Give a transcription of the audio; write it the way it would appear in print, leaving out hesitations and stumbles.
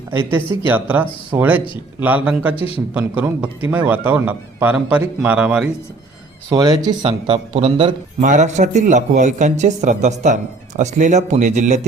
ऐतिहासिक यात्रा सोहळ्याची लाल रंगाचे शिंपण करून भक्तिमय वातावरणात पारंपरिक मारामारी सोहळ्याची सांगता पुरंदर. महाराष्ट्रातील लाखो भाविकांचे श्रद्धास्थान असलेल्या पुणे जिल्ह्यातील.